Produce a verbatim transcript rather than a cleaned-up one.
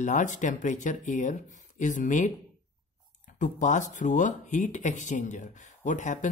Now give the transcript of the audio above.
Large temperature air is made to pass through a heat exchanger. What happens?